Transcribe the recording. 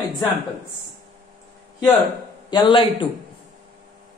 Examples. Here Li2.